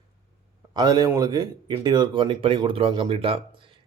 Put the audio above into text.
அதிலே உங்களுக்கு interior work பண்ணி கொடுத்துருவாங்க கம்ப்ளீட்டாக.